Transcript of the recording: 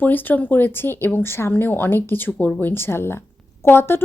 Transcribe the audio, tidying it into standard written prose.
পরিশ্রম করেছি এবং সামনেও অনেক কিছু করব ইনশাল্লাহ। কতটুকু।